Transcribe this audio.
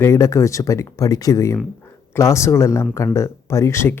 ഗൈഡൊക്കെ വെച്ച് പഠിക്കുകയും ക്ലാസ്സുകളെല്ലാം കണ്ട് പരീക്ഷയ്ക്ക്.